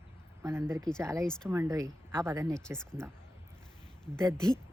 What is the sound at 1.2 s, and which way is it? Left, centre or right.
Speech, centre.